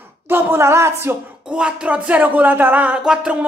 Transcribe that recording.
Dopo la Lazio, 4-0 con l'Atalanta, 4-1.